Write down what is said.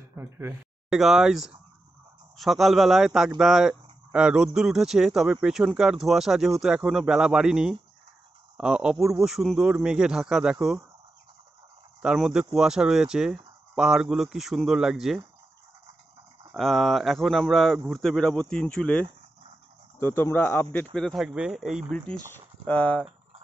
Guys, সকালবেলায় তাকদায় রোদ্দুর উঠেছে, তবে পেছনকার ধোঁয়াশা যেহেতু এখনও বেলা বাড়িনি, অপূর্ব সুন্দর মেঘে ঢাকা দেখো, তার মধ্যে কুয়াশা রয়েছে, পাহাড়গুলো কি সুন্দর লাগছে। এখন আমরা ঘুরতে বেরাবো তিনচুলে, তো তোমরা আপডেট পেতে থাকবে। এই ব্রিটিশ।